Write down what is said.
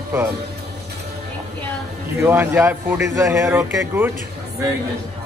You enjoy food is here, okay, good? Very good.